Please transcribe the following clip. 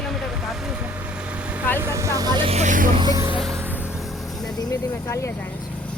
Kilometre કાપ્યું છે. કાલ કરતાં હાલત થોડી ગંભીર છે અને ધીમે ધીમે ચાલ્યા જાય છે.